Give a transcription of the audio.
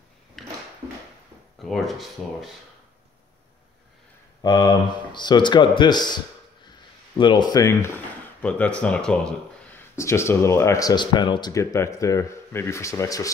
Gorgeous floors. So it's got this little thing, but that's not a closet. It's just a little access panel to get back there, maybe for some extra